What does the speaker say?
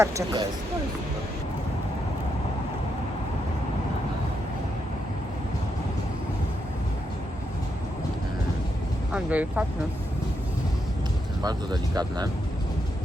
Karczek. Jest. On delikatny. Bardzo delikatne.